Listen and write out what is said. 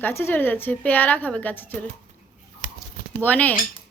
গাছে চড়ে যাচ্ছে, পেয়ারা খাবে গাছে চড়ে বনে।